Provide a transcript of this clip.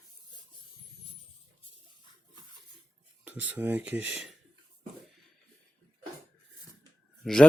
Tu są jakieś.